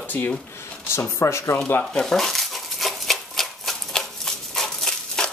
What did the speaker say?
To you some fresh ground black pepper.